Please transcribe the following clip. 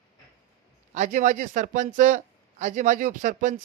आजी माजी सरपंच, आजी माजी उपसरपंच.